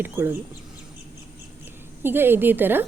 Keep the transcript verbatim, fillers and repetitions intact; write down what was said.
ಇಟ್ಕೊಳ್ಳೋದು. ಈಗ ಇದೇ ಥರ.